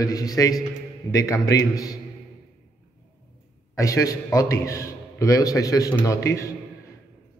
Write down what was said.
XVI de Cambrils. Això és Otis. Lo veus? Això és un Otis.